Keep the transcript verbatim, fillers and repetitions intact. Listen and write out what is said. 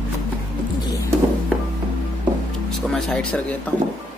जी इसको मैं साइड से रख देता हूँ।